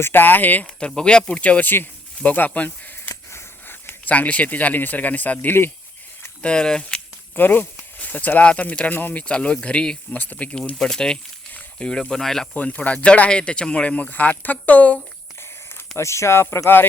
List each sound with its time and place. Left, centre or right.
0.0 s speech: left
0.6 s speech: centre; by 2.5 s left
2.6 s a sound: left
3.2 s speech: left
6.4 s speech: centre
7.3 s speech: left
9.2 s speech: centre
10.2 s speech: left
10.8 s speech: centre
11.5 s snake: left
12.0 s speech: centre
12.5 s speech: left
16.0 s speech: left